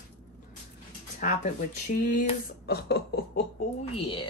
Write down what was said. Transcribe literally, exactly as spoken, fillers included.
Top it with cheese. Oh, yeah.